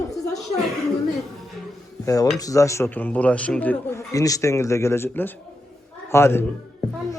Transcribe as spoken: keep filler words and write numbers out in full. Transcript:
Siz aşağı oturun Ömer. He oğlum, siz aşağı oturun. Buraya şimdi eniştengil de gelecekler. Hadi.